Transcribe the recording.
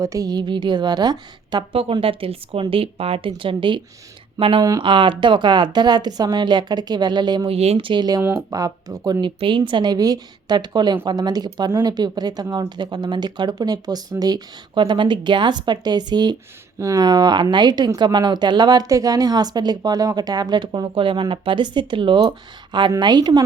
ఈ వీడియో ద్వారా తప్పకుండా తెలుసుకోండి, పాటించండి. మనం ఒక అర్ధరాత్రి సమయంలో ఎక్కడికి వెళ్ళలేము, ఏం చేయలేము. కొన్ని పెయిన్స్ అనేవి తట్టుకోలేము. కొంతమందికి పన్ను నొప్పి విపరీతంగా ఉంటుంది, కొంతమంది కడుపు నొప్పి వస్తుంది, కొంతమంది గ్యాస్ పట్టేసి ఆ నైట్ ఇంకా మనం తెల్లవారితే కానీ హాస్పిటల్కి పోలేము, ఒక ట్యాబ్లెట్ కొనుక్కోలేమన్న పరిస్థితుల్లో ఆ నైట్ మనం.